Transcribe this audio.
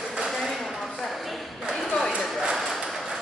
Training, I'm all set, right? You can go either direction.